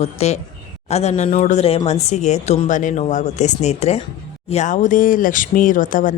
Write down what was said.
ಅದನ್ನು ನೋಡಿದ್ರೆ ಮನಸ್ಸಿಗೆ ತುಂಬಾ ನೋವಾಗುತ್ತೆ ಸ್ನೇಹಿತರೆ. ಯಾವುದೇ ಲಕ್ಷ್ಮೀ ವ್ರತವನ್ನು.